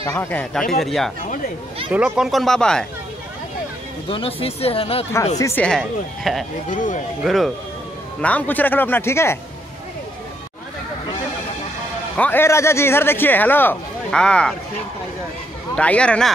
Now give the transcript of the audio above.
कहाँ के हैं? टाटी झरिया। तो लोग कौन कौन बाबा है? दोनों शिष्य है ना? हाँ शिष्य है। ये गुरु है। गुरु नाम कुछ रख लो अपना, ठीक है? हाँ ए राजा जी इधर देखिए, हेलो। हाँ टाइगर है ना।